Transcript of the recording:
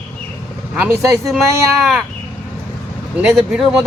আমি চাইছি মাইয়া এই যে ভিডিওর মধ্যে।